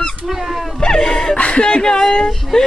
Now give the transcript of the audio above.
Sehr geil.